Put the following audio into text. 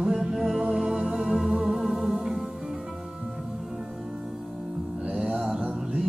Window. The autumn.